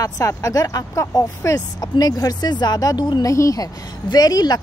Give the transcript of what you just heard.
साथ साथ अगर आपका ऑफिस अपने घर से ज़्यादा दूर नहीं है, वेरी लकी।